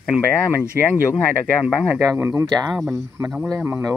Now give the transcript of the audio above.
Mình bẻ mình gán dưỡng hai đợt ra mình bán hai ra mình cũng trả, mình không có lấy bằng nữa.